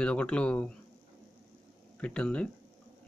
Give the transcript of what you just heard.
ఒకట్లు పెట్టింది.